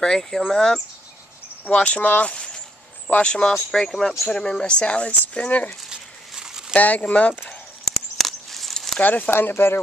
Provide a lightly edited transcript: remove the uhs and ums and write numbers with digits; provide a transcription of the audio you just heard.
Break them up, wash them off, break them up, put them in my salad spinner, bag them up. Got to find a better